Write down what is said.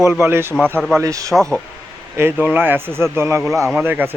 কোল বালিশ, মাথার বালিশ সহ এই দোলনা, এসএসের দোলনাগুলো আমাদের কাছে।